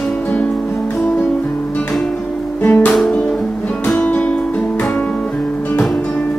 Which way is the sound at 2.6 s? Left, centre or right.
Left.